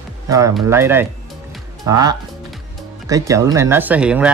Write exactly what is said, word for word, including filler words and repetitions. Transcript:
Rồi mình lấy đây. Đó, cái chữ này nó sẽ hiện ra.